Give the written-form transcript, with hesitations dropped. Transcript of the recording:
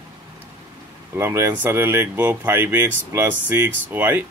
তাহলে আমরা অ্যান্সারে লিখব 5x plus 6y।